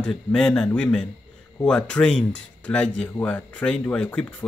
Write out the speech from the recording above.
Men and women who are trained clergy, who are trained, who are equipped for